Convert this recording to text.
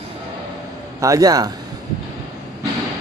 Allá.